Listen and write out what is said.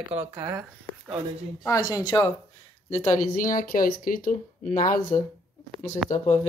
Colocar. Olha, gente. Ah, gente, ó. Detalhezinho aqui, ó, escrito NASA. Não sei se dá pra ver.